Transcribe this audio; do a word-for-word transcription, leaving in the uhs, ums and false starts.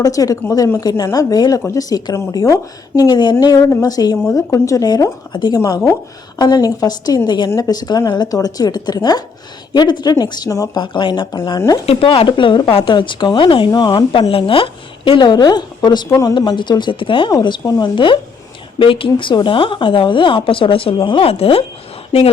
தொடச்சி எடுக்கும்போது நமக்கு என்னென்னா வேலை கொஞ்சம் சீக்கிரம் முடியும். நீங்கள் இந்த எண்ணெயோடு நம்ம செய்யும் போது கொஞ்சம் நேரம் அதிகமாகும். அதனால் நீங்கள் ஃபஸ்ட்டு இந்த எண்ணெய் பிசுக்கெல்லாம் நல்லா தொடச்சி எடுத்துருங்க. எடுத்துகிட்டு நெக்ஸ்ட் நம்ம பார்க்கலாம் என்ன பண்ணலான்னு. இப்போ அடுப்பில் ஒரு பாத்திரம் வச்சுக்கோங்க. நான் இன்னும் ஆன் பண்ணலைங்க. இதில் ஒரு ஒரு ஸ்பூன் வந்து மஞ்சத்தூள் சேர்த்துக்கிறேன். ஒரு ஸ்பூன் வந்து பேக்கிங் சோடா, அதாவது ஆப்ப சோடா சொல்லுவாங்களோ அது. நீங்கள்.